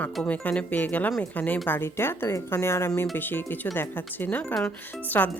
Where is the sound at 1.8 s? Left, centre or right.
Left.